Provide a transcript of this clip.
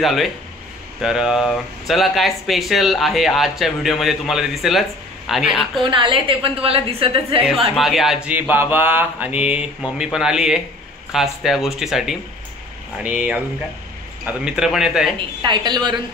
झालोय. तर चला, काय स्पेशल आहे आजच्या व्हिडिओमध्ये तुम्हाला ते दिसेलच. आणि आणि कोण आले ते पण तुम्हाला दिसतच आहे. Yes, मागे आजी, बाबा आणि मम्मी पण आली आहे खास त्या गोष्टीसाठी. आणि अजून काय, आता मित्र पण येत आहे. आणि टायटल वरून.